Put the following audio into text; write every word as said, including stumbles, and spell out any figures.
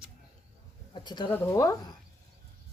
अच्छी तरह धो।